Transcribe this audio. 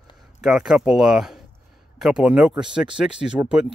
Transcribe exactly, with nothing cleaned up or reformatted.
Got a couple, uh, couple of Nokra six sixties we're putting